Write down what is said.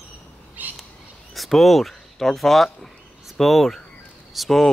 Spooled. Dogfight. Spooled. Spooled.